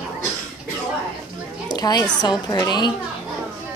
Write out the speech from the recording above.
Kylie is so pretty.